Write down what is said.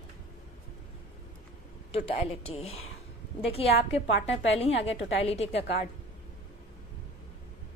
Totality. देखिए आपके partner पहले ही आ गया टोटलिटी का कार्ड।